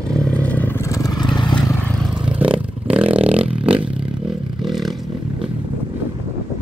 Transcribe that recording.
(no speech)